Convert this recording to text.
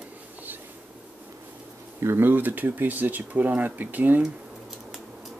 You remove the two pieces that you put on at the beginning.